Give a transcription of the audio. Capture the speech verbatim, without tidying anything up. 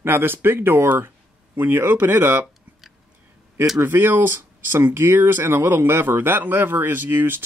Now this big door, when you open it up, it reveals some gears and a little lever. That lever is used